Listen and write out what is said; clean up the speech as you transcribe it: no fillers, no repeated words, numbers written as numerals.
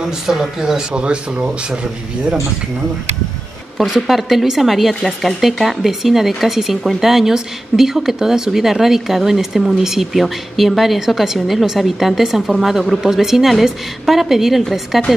¿Dónde está la piedra? Todo esto se reviviera más que nada. Por su parte, Luisa María Tlaxcalteca, vecina de casi 50 años, dijo que toda su vida ha radicado en este municipio y en varias ocasiones los habitantes han formado grupos vecinales para pedir el rescate.